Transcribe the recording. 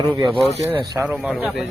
રૂપિયા ભાવ છે ને, સારો માલ વધે.